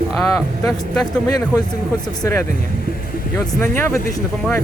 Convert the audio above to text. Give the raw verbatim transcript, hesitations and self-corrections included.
А те, те, хто ми є, знаходиться, знаходиться всередині. І от знання ведичне допомагає.